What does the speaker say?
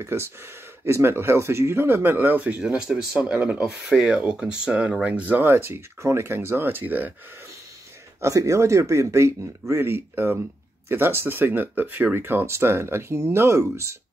because his mental health issues. You don't have mental health issues unless there is some element of fear or concern or anxiety, chronic anxiety there. I think the idea of being beaten really, that's the thing that Fury can't stand. And he knows.